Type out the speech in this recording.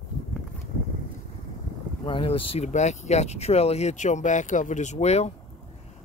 Right here, let's see the back. You got your trailer hitch on back of it as well.